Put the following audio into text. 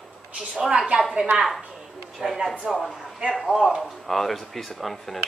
Ci sono anche altre marche in quella zona, però. There's a piece of unfinished.